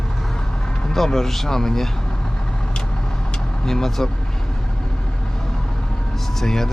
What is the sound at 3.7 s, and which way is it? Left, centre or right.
Speech, centre.